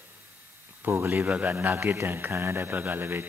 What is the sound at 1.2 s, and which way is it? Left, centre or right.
A man's voice, right.